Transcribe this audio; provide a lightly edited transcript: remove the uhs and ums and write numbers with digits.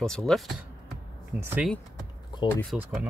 To the left, you can see quality feels quite